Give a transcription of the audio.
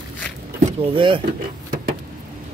So there.